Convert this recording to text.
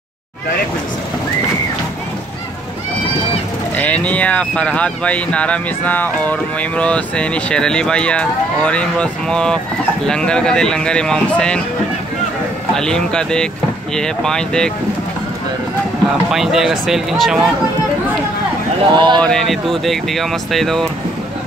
اینی فرهاد بھائی نعره می‌زنه اور مو امروز اینی شیرعلی بھائی اور امروز مو لنگر کده، لنگر امام حسین. حلیم کا دیگ، یہ ہے پانچ دیگ، پنج دیگ سیل کن شما اور اینی دو دیگ دیگه هم استه دور.